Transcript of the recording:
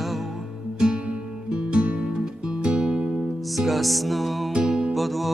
Zgasną podłogi.